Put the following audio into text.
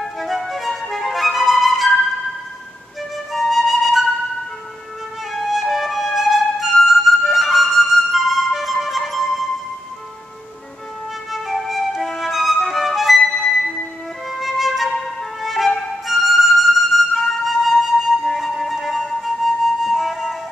(no speech)